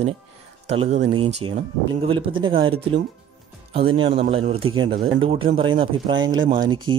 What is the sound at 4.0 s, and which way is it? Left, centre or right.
Speech, right.